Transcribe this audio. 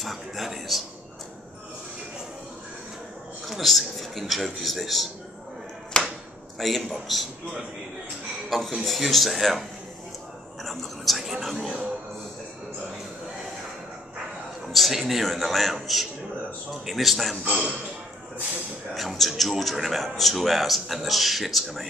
Fuck that is. What kind of sick fucking joke is this? Hey, inbox. I'm confused to hell, and I'm not going to take it no more. I'm sitting here in the lounge in Istanbul, come to Georgia in about 2 hours, and the shit's going to